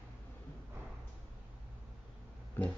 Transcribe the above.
네.